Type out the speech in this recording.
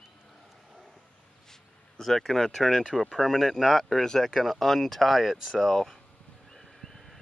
Is that going to turn into a permanent knot, or is that going to untie itself?